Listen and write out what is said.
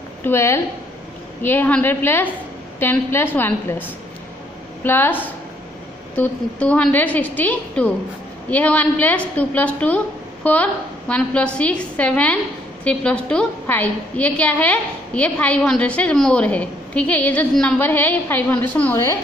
12, ये 100 place, 10 place, 1 place, plus 262। ये है 1 place, 2 plus 2 4, 1 plus 6 7, 3 plus 2 5। ये क्या है? ये 500 से मोर है, ठीक है। ये जो नंबर है ये 500 से मोर है।